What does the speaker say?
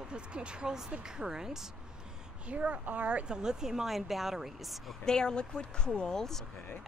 This controls the current. Here are the lithium-ion batteries. Okay. They are liquid cooled. Okay.